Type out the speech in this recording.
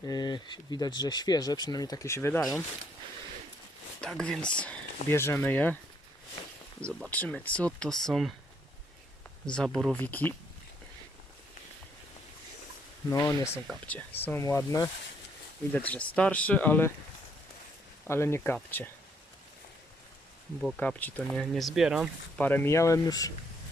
Widać, że świeże, przynajmniej takie się wydają. Tak więc bierzemy je. Zobaczymy, co to są za borowiki. No, nie są kapcie. Są ładne. Widać, że starsze, ale nie kapcie. Bo kapci to nie zbieram. Parę mijałem już.